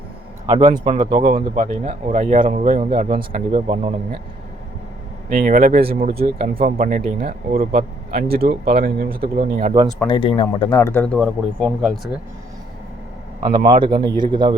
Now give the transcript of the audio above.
Advance பண்ணுற தொகை வந்து பார்த்திங்கன்னா ஒரு 5000 ரூபாய் வந்து அட்வான்ஸ் கண்டிப்பாக பண்ணணுங்க. நீங்கள் விலை பேசி முடிச்சு கன்ஃபார்ம் பண்ணிட்டீங்கன்னா ஒரு 5 to 15 நிமிஷத்துக்குள்ளே நீங்கள் அட்வான்ஸ் பண்ணிட்டீங்கன்னா மட்டும்தான் அடுத்தடுத்து வரக்கூடிய ஃபோன் கால்ஸுக்கு அந்த மாடு கன்று இருக்குதா.